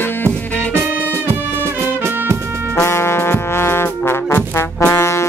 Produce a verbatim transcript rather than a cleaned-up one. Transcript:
(no speech)